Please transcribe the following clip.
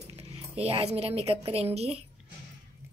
ये आज मेरा मेकअप करेंगी।